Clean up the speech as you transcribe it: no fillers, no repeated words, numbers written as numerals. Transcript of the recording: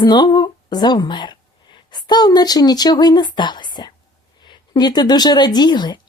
Знову завмер. Став, наче нічого й не сталося. Діти дуже раділи.